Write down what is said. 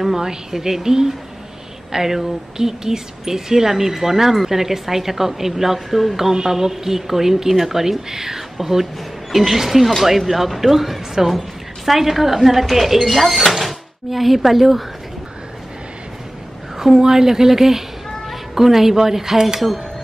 মই ৰেডি আৰু কি কি স্পেচিয়েল আমি বনাম আপোনালোকে চাই থাকক এই ব্লগটো, গম পাব কি কৰিম কি নকৰিম। বহুত ইণ্টাৰেষ্টিং হ'ব এই ব্লগটো, চ' চাই থাকক আপোনালোকে এই ব্লগ। আমি আহি পালোঁ, সোমোৱাৰ লগে লগে কোন আহিব দেখাই আছোঁ।